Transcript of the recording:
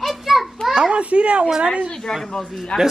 I want to see that one. I didn't Actually, Dragon Ball Z.